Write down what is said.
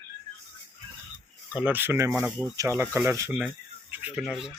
Colours ఉన్నాయి మనకు, చాలా కలర్స్ ఉన్నాయి, చూస్తున్నారు.